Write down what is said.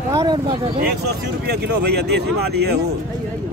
180 रुपया किलो भैया, देसी माल ये हो।